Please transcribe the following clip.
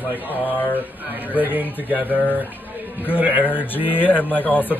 Like are bringing together good energy and like also.